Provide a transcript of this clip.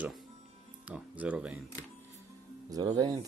No, 0,20. 0,20.